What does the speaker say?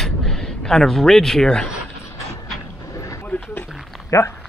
Kind of ridge here. Yeah.